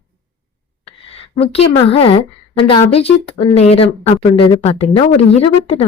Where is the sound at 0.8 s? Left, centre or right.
Left.